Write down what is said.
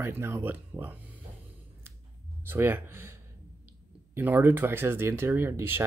Right now, but well. So yeah, in order to access the interior, the